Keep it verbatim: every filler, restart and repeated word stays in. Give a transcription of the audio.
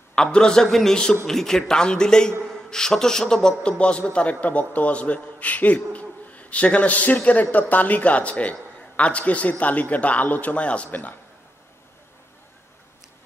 আব্দুর রাজ্জাক বিন ইউসুফ লিখে টান দিলেই শত শত বক্তব্য আসবে, তার একটা বক্তব্য আসবে শিরক। সেখানে শিরকের একটা তালিকা আছে, আজকে সেই তালিকাটা আলোচনায় আসবে না।